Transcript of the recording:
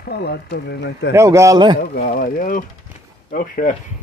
Falado também na internet. É o galo, né? É o galo, aí é o chefe.